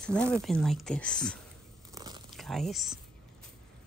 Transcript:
It's never been like this, guys.